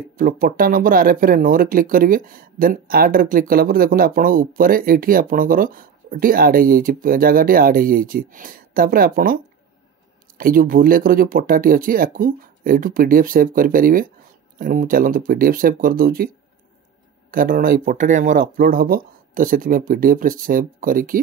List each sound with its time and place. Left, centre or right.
0.1 s speech: right
17.3 s speech: right